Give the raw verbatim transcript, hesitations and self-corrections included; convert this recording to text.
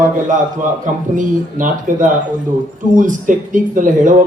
ಅಥವಾ ಕಂಪನಿ ನಾಟಕದ ಒಂದು ಟೂಲ್ಸ್, ಟೆಕ್ನಿಕ್ಸ್ ಎಲ್ಲ ಹೇಳುವಾಗ.